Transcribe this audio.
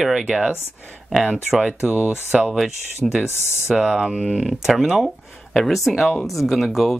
I guess, and try to salvage this terminal. Everything else is gonna go.